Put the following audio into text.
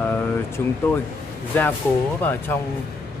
Chúng tôi gia cố vào trong.